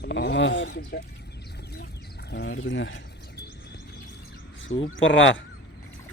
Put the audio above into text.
ஆடுதுங்க. சூப்பரா.